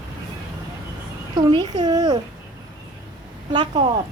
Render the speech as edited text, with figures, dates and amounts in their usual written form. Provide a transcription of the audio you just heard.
ถุงนี้คือ ปลากรอบ